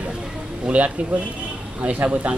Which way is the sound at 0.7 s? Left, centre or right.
Right.